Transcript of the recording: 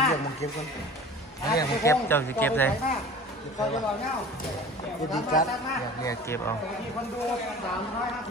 เรียกหม่องเก็บก่อน เรียกหม่องเก็บ เจ้าสิเก็บใส่ เก็บดีการ์ด เรียกเก็บเอา สวัสดีคนดู 350